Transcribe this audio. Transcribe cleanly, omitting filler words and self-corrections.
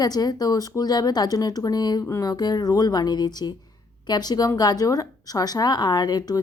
আছে, তো স্কুল যাবে, তার জন্য একটুখানি ওকে রোল বানিয়ে দিচ্ছি। ক্যাপসিকাম, গাজর, শসা আর একটু।